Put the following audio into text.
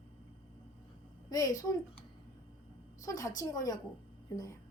왜 손 다친 거냐고, 유나야.